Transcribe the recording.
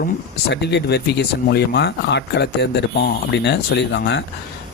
Certificate verification மூலியமாக ஆட்களை தேர்ந்தெடுப்போம் அப்படின்னு சொல்லியிருக்காங்க.